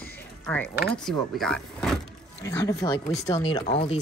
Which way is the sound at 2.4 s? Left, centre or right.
Centre.